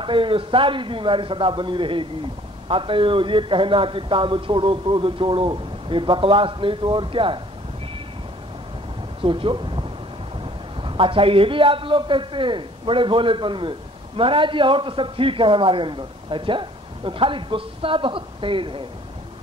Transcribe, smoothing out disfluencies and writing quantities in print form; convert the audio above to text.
अतएव सारी बीमारी सदा बनी रहेगी। अतएव ये कहना कि काम छोड़ो क्रोध छोड़ो, ये बकवास नहीं तो और क्या है? सोचो। अच्छा, ये भी आप लोग कहते हैं बड़े भोलेपन में, महाराज जी और तो सब ठीक है हमारे अंदर, अच्छा तो खाली गुस्सा बहुत तेज है।